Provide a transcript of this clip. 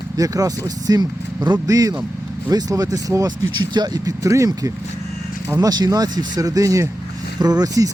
Якраз ось цим родинам висловити слова співчуття і підтримки. А в нашій нації всередині проросійська.